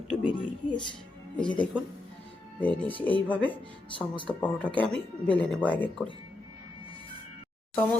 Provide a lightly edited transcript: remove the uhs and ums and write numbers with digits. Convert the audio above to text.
একটু বেরিয়ে গিয়েছে। এই যে দেখুন, বেলে নিয়েছি। এইভাবে সমস্ত পরোটাকে আমি বেলে নেবো এক এক করে। সমস্ত।